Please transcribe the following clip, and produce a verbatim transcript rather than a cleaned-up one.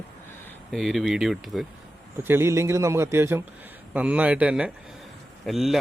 ഈ ഒരു വീഡിയോ ഇട്ടത്. അപ്പോൾ ചെളിയില്ലെങ്കിലും നമുക്ക് അത്യാവശ്യം നന്നായിട്ട് തന്നെ എല്ലാ.